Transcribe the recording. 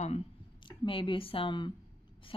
Maybe some.